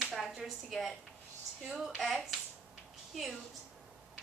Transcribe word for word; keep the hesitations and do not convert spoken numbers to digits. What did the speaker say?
Factors to get two x cubed.